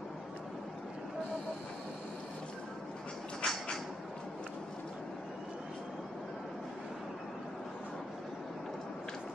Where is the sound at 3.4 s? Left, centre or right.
Left.